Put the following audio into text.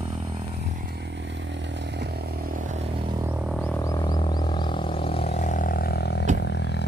(no speech)